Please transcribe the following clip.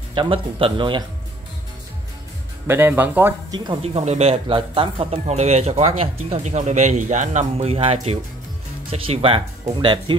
Chấm hết cuộc tình luôn nha. Bên em vẫn có 9090DB hoặc là 8080DB cho các bác nha. 9090DB thì giá 52 triệu. Sexy vàng cũng đẹp thiếu.